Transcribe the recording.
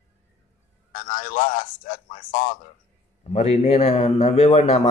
And I laughed at my father. మరి నేను నవ్వేవాడిని.